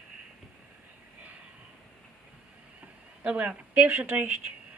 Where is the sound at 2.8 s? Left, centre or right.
Right.